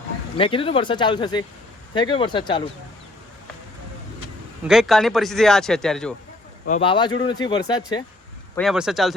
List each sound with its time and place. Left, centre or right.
0.3 s speech: centre
4.7 s speech: centre
6.7 s speech: centre
8.5 s speech: centre